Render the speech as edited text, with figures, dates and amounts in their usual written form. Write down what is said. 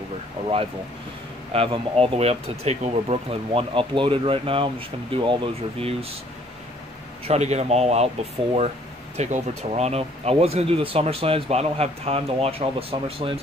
Arrival. I have them all the way up to TakeOver Brooklyn 1 uploaded right now. I'm just going to do all those reviews. Try to get them all out before TakeOver Toronto. I was going to do the SummerSlams, but I don't have time to watch all the SummerSlams.